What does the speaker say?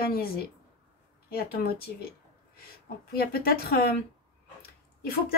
Organiser et à te motiver. Donc, il y a peut-être, il faut peut-être